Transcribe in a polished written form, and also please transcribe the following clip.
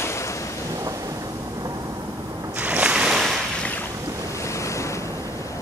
(no speech)